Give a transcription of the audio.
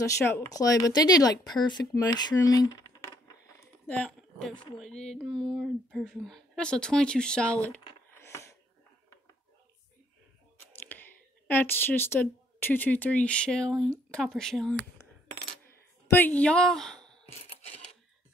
I shot with clay, but they did like perfect mushrooming. That definitely did more perfect. That's a 22 solid. That's just a 223 shelling, copper shelling. But y'all.